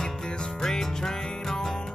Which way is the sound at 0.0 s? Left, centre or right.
Centre.